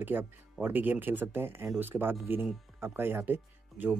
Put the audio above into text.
के आप और भी गेम खेल सकते हैं। एंड उसके बाद विनिंग आपका यहाँ पे जो।